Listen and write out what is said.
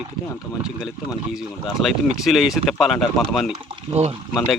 తిప్పితే అంత మంచిగా కలిపితే మనకి ఈజీగా ఉంటుంది. అసలు అయితే మిక్సీలో వేసి తిప్పాలంటారు కొంతమంది. మన దగ్గర.